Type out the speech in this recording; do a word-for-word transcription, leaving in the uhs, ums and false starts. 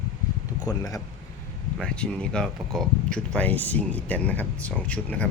ทุกคนนะครับ มาชิ้นนี้ก็ประกอบชุดไฟซิ่งอีแตนนะครับสองชุดนะครับ